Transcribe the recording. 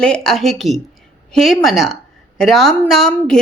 आहे की, हे मना, राम नाम.